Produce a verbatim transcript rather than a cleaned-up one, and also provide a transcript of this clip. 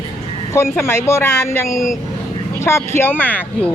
คนสมัยโบราณยัง ชอบเคี้ยวหมากอยู่